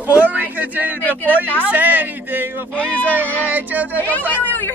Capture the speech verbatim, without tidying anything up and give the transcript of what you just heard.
Before we continue, before you say anything, before you say, hey, chill, chill, chill, Ew, ew, ew, you're